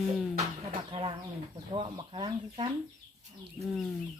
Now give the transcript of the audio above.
ม ถ้าบักคารังนี่คนก็ว่าบักคารังคือกัน อืม